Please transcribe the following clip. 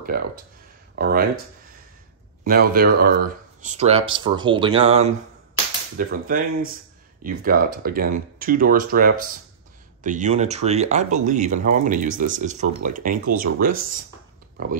Out. All right. Now there are straps for holding on to different things. You've got, again, two door straps, the Unitree, I believe, and how I'm gonna use this is for like ankles or wrists, probably.